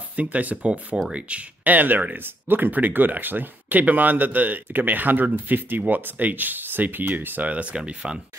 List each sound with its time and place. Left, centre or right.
0.1 s speech: right